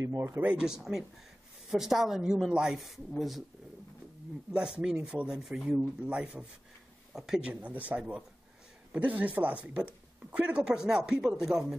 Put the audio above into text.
More courageous. I mean, for Stalin, human life was less meaningful than for you, the life of a pigeon on the sidewalk. But this was his philosophy. But critical personnel, people that the government